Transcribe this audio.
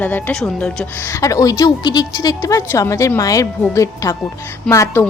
আলাদা একটা সৌন্দর্য। আর ওই যে উকি দিচ্ছে দেখতে পাচ্ছ, আমাদের মায়ের ভোগের ঠাকুর মাতঙ্গ।